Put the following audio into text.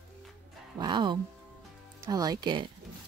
Wow, I like it.